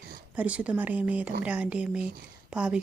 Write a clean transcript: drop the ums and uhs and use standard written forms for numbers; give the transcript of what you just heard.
പരിശുദ്ധ മറിയമേ, തമ്പുരാന്റെ അമ്മേ, പാപികളായ.